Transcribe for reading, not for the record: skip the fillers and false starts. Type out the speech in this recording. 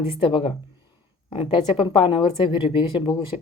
दिसतं बघा. त्याच्या पण पानावरचं व्हेरिफिकेशन बघू.